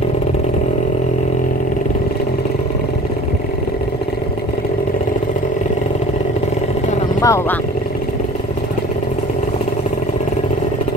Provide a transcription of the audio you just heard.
Karambau, Bang.